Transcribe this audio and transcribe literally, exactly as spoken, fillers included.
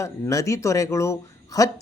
ನದಿ ತೊರೆಗಳು.